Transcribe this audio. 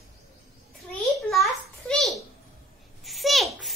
3 plus 3, 6.